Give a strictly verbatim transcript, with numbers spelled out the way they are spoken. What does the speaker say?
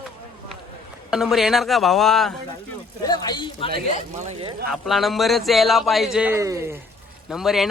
Number येणार का भावा? आपला नंबरच यायला पाहिजे. नंबर येणार.